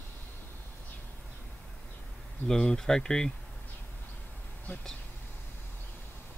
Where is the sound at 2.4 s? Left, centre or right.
Centre.